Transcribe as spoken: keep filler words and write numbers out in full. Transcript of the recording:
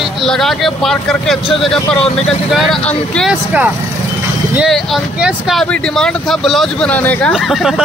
लगा के पार्क करके अच्छे जगह पर और निकल चुका है। और अंकेश का ये अंकेश का अभी डिमांड था ब्लाउज बनाने का।